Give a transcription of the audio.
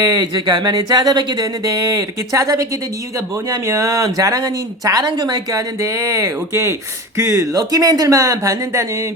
이제 간만에 찾아뵙게 됐는데 이렇게 찾아뵙게 된 이유가 뭐냐면 자랑 아닌 자랑 좀 할까 하는데, 오케이, 그 럭키맨들만 받는다는.